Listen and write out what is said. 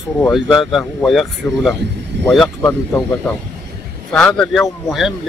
عباده ويغفر لهم ويقبل توبتهم. فهذا اليوم مهم.